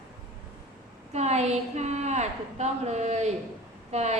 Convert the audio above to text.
ไก่ค่ะ ถูกต้องเลย ไก่